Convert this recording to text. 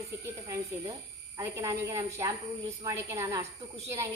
ಸಿಕ್ಕಿತ್ತು ಫ್ರೆಂಡ್ಸ್ ಇದು. ಅದಕ್ಕೆ ನಾನೀಗ ನಮ್ಮ ಶ್ಯಾಂಪು ಯೂಸ್ ಮಾಡೋಕ್ಕೆ ನಾನು ಅಷ್ಟು ಖುಷಿ ನನಗೆ.